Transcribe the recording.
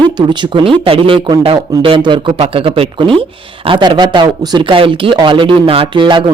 తుడుచుకుని తడి లేకుండా ఉండేంత వరకు పక్కకు పెట్టుకుని, ఆ తర్వాత ఉసిరికాయలకి ఆల్రెడీ నాట్లలాగా.